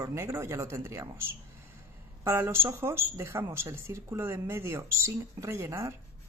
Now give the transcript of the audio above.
Negro, ya lo tendríamos. Para los ojos dejamos el círculo de en medio sin rellenar.